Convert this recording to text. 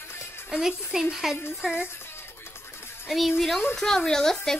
I make the same heads as her. I mean, we don't draw realistic.